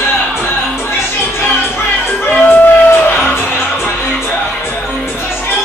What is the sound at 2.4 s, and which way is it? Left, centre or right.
Music, left.